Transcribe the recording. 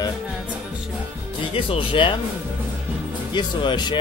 Cliquez sur j'aime, cliquez sur share.